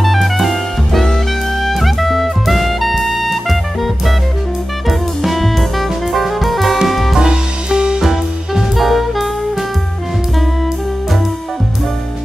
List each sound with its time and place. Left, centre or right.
0.0 s jazz: centre
1.7 s music: centre
7.2 s music: right
8.0 s music: centre
8.7 s music: centre